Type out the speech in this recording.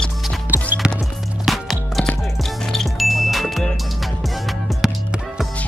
Oh my god, you better.